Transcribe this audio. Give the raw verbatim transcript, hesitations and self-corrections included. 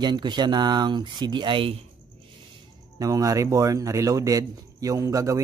Yan ko siya ng C D I na mga reborn, na reloaded. Yung gagawin